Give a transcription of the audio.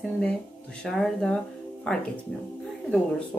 Dışarıda fark etmiyor. Nerede olursa.